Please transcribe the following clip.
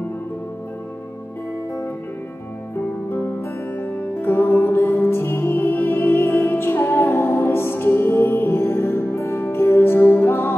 Gonna teach her to steal, 'cause I